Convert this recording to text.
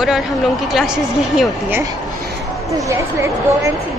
और हम लोगों की क्लासेस यहीं होती हैं। तो yes, let's go and see.